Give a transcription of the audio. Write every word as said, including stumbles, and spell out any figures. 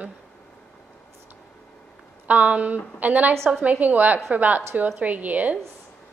Um, and then I stopped making work for about two or three years.